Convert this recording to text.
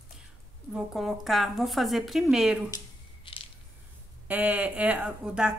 Vou colocar, vou fazer primeiro o da